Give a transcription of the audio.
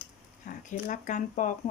ค่ะเคล็ดลับการปอก